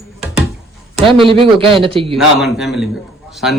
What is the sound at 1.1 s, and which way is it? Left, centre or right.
A man's voice, centre.